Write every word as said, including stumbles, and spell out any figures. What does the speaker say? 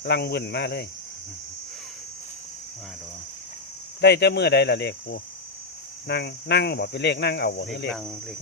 ลังวุ่นมาเลย มาดอก ได้แต่เมื่อใดล่ะเลขปูนั่งนั่งบ่เป็นเลขนั่งเอาบ่ เลข หรือเลข นั่งเลข